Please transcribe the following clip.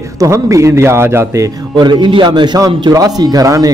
तो हम भी इंडिया आ जाते। और इंडिया में शाम 84 घराने।